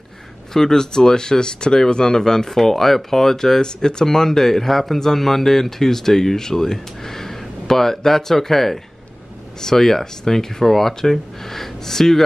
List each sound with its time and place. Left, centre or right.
0.5 s speech: centre